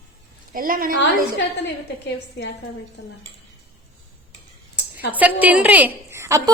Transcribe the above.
ಎಲ್ಲ ಮನೆ. Orange colour ತಾನೇ ಇರುತ್ತೆ KFC, ಆ ಕಲರ್ ಇತ್ತಲ್ಲ. ಸರ್, ತಿನ್ರಿ ಅಪ್ಪು.